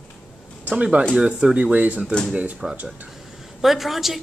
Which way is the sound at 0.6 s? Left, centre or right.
Right.